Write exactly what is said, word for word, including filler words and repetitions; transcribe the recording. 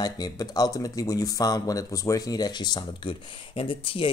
Nightmare. But ultimately, when you found one that was working, it actually sounded good. And the T A.